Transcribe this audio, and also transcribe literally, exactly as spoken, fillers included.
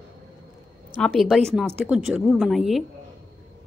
आप एक बार इस नाश्ते को ज़रूर बनाइए।